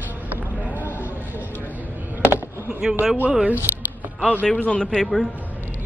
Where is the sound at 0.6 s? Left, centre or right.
Right.